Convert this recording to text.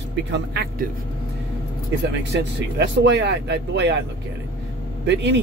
become active, if that makes sense to you. That's the way I look at it. But